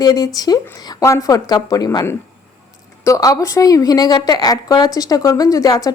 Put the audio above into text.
দিয়ে দিচ্ছি 1/4 কাপ পরিমাণ। তো অবশ্যই ভিনেগারটা অ্যাড করার চেষ্টা করবেন যদি আচার।